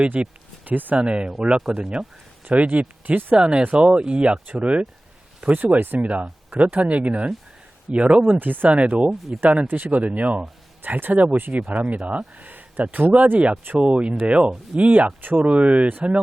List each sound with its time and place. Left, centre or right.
0.1 s speech: right
0.6 s speech: right
0.9 s speech: right
2.5 s speech: right
3.3 s speech: centre
8.4 s speech: right
8.7 s speech: right
9.6 s speech: right
10.1 s speech: right
12.4 s a sound: right
12.9 s speech: right